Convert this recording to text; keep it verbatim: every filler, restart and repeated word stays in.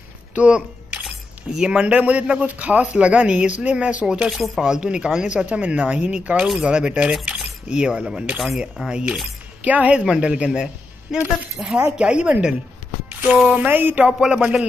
तो ये बंडल मुझे इतना कुछ खास लगा नहीं, इसलिए मैं सोचा इसको फालतू निकालने से अच्छा मैं ना ही निकालूँ, ज़्यादा बेटर है। ये वाला बंडल कहाँ गया? हाँ ये क्या है इस बंडल के अंदर? नहीं मतलब है क्या ये बंडल? तो मैं ये टॉप वाला बंडल।